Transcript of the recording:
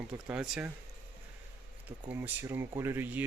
Комплектація в такому сірому кольорі є.